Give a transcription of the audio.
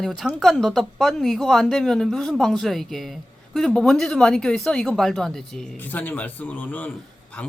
아니고 잠깐 넣었다 빤 이거가 안 되면은 무슨 방수야 이게. 그리고 뭐 먼지도 많이 껴있어? 이건 말도 안 되지. 기사님 말씀으로는.